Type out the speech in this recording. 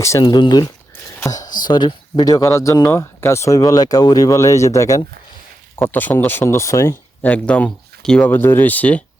দেখছেন দুন্দুল। Sorry, video করার জন্য সই বলে, উড়ি বলে। এই যে দেখেন কত সুন্দর সুন্দর সই, একদম কিভাবে তৈরি হয়েছে।